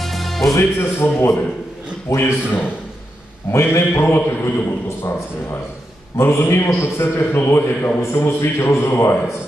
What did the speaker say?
Позиція "Свободи", поясню. Ми не проти видобутку сланцевих газів. Ми розуміємо, що це технологія, яка в усьому світі розвивається.